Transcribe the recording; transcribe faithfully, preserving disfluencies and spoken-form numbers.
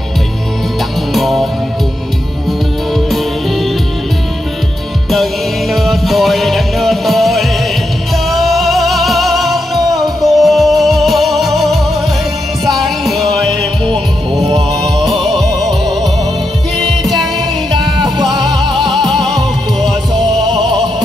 Tình đắng ngọt cùng vui. Đất nước tôi, đất nước tôi, đất nước tôi, sáng người muôn thuở khi trăng đã vào cửa sổ.